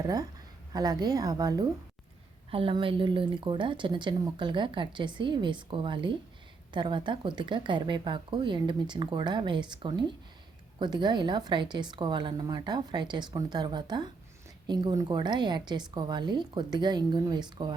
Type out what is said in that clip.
అలాగే ఆవాలు, అల్లం వెల్లుల్లిని కూడా చిన్న చిన్న ముక్కలుగా కట్ చేసి వేసుకోవాలి. తర్వాత కొద్దిగా కరివేపాకు, ఎండుమిర్చిని కూడా వేసుకొని కొద్దిగా ఇలా ఫ్రై చేసుకోవాలన్నమాట. ఫ్రై చేసుకున్న తర్వాత ఇంగువను కూడా యాడ్ చేసుకోవాలి. కొద్దిగా ఇంగువను వేసుకోవాలి.